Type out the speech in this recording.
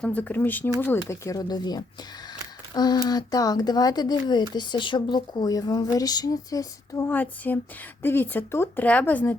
Там за кармічні вузли такі родові. Так, давайте дивитися, що блокує вам вирішення цієї ситуації. Дивіться, тут треба знайти.